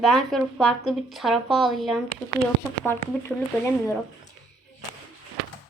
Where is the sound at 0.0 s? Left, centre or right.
Centre.